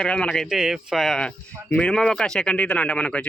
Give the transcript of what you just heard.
మనకైతే మినిమం ఒక సెకండ్ ఈతన అంటే మనకు వచ్చి.